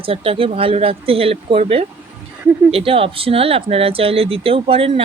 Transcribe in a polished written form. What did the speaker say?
আচারটাকে ভালো রাখতে হেল্প করবে। এটা অপশনাল, আপনারা চাইলে দিতেও পারেন, না।